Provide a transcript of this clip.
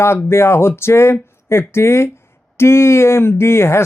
ডাক দেয়া হচ্ছে একটি TMD।